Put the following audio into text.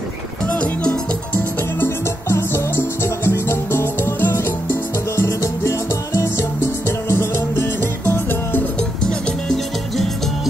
Lógico, oiga lo que me pasó. Iba caminando por ahí, cuando de repente apareció. Era un oso grande y polar que a mí me quería llevar.